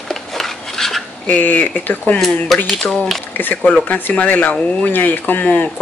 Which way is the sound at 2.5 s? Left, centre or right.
Centre.